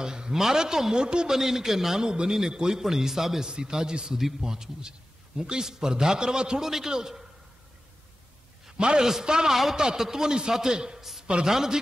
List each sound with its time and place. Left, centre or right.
0.0 s a man's voice: centre
8.7 s a man's voice: right
9.5 s a man's voice: centre
11.0 s a sound: centre
11.4 s a man's voice: centre